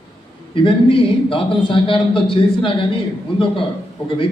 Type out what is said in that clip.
ఇవన్నీ దాతల సహకారంతో చేసినా కానీ ముందు ఒక వ్యక్తి.